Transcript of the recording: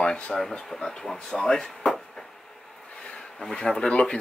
So let's put that to one side and we can have a little look